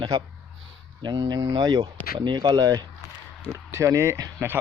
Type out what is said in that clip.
นะครับ ยังน้อยอยู่ วันนี้ก็เลย เที่ยวนี้นะครับ